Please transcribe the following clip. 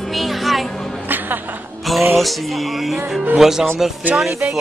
Me, hi. Posse was on the fifth. Johnny Vegas.